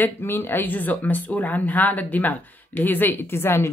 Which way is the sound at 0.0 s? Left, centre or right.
Left.